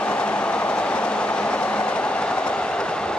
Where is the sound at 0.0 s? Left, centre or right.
Left.